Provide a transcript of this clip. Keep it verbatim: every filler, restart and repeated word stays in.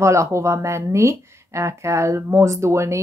Valahova menni, el kell mozdulni.